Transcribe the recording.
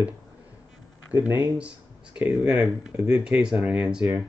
Good names. This case, we got a good case on our hands here.